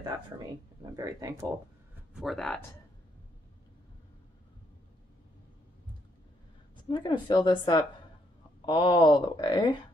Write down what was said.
That for me, and I'm very thankful for that. So I'm not going to fill this up all the way.